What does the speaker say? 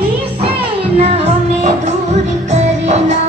से न हमें दूर करना।